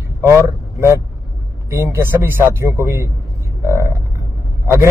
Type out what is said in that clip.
और मैं टीम के सभी साथियों को भी अग्रिम।